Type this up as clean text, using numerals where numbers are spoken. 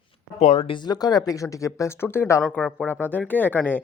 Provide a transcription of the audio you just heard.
পর DigiLocker অ্যাপ্লিকেশনটিকে play store থেকে download করার পর আপনাদেরকে এখানে